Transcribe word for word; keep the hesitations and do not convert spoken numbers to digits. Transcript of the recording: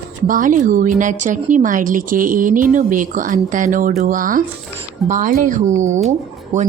ಬಾಳೆ ಹೂವಿನ ಚಟ್ನಿ ಮಾಡಲಿಕ್ಕೆ ಏನೇನು ಬೇಕು ಅಂತ ನೋಡುವ. ಬಾಳೆ ಹೂವು.